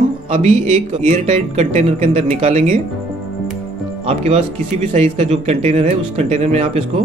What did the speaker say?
अभी एक air tight container के अंदर निकालेंगे। आपके पास किसी भी साइज़ का जो कंटेनर है उस कंटेनर में आप इसको।